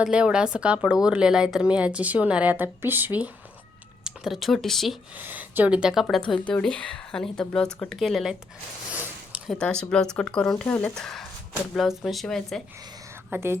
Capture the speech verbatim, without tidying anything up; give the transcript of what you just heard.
मधलं एवढं असं कापड उरलेलं आहे, तर मी ह्याची शिवणार आहे आता पिशवी. तर छोटीशी, जेवढी त्या कपड्यात होईल तेवढी. आणि इथं ब्लाऊज कट केलेलं आहेत, इथं असे ब्लाऊज कट करून ठेवलेत. तर ब्लाऊज पण शिवायचं आहे आधी.